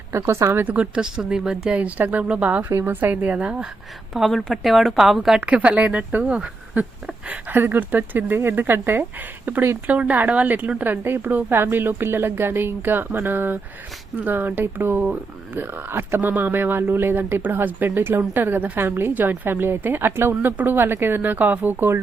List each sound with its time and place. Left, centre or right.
0.1 s speech: right
0.6 s speech: centre
4.1 s a woman's voice: centre
5.5 s speech: centre
7.3 s speech: right